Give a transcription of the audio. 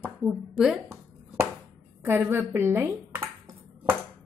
உப்பு, கருவேப்பிள்ளை.